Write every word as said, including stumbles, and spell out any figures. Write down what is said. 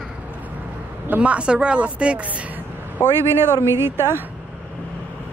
The mozzarella sticks. Ori viene dormidita.